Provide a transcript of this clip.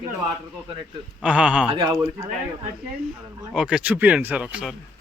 Water coconut. ఆహాహా. అది ఆ ఒలిచిన కాయ. ఓకే, చూపియండి సార్ ఒకసారి.